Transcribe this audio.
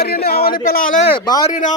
భార్యని ఏమని పిలవాలి? భార్యని.